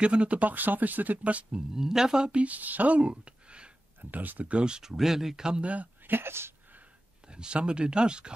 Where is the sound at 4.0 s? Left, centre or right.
Right.